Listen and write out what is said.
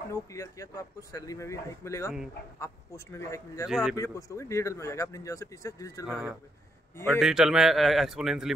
आपने वो क्लियर किया तो आपको सैलरी में भी हाइक मिलेगा, आपको पोस्ट में भी हाइक मिल जाएगा, और आपकी जो पोस्ट होगी डिजिटल में हो जाएगा, आप निंजा से टीसीएस डिजिटल में आ जाओगे। और डिजिटल में एक्सपोनेंशियली।